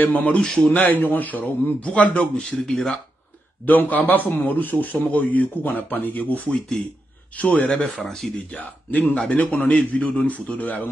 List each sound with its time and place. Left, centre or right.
0.0 s a man's voice: left
0.4 s a man's voice: centre
0.7 s a man's voice: left; by 3.0 s centre
3.6 s a man's voice: left
8.0 s speech: centre
8.5 s a man's voice: left